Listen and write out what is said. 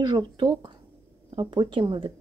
Жовток, а потім ми.